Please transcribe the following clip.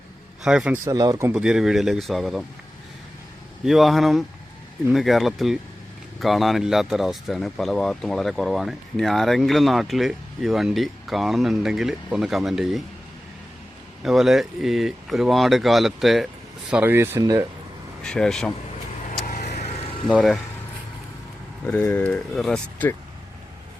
Hi friends, എല്ലാവർക്കും പുതിയൊരു വീഡിയോയിലേക്ക് സ്വാഗതം. ഈ വാഹനം ഇന്ന് കേരളത്തിൽ കാണാനില്ലാത്തൊരവസ്ഥയാണ്. പല ഭാഗത്തും വളരെ കുറവാണ്. ഇനി ആരെങ്കിലും നാട്ടിൽ ഈ വണ്ടി കാണുന്നുണ്ടെങ്കിൽ ഒന്ന് കമൻറ്റ് ചെയ്യും. അതുപോലെ ഈ ഒരുപാട് കാലത്തെ സർവീസിന്റെ ശേഷം എന്താ പറയുക, ഒരു റെസ്റ്റ്.